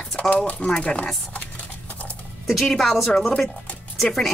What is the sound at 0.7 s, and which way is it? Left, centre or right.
Speech, centre.